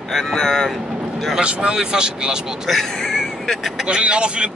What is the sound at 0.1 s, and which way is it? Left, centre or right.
Speech, centre.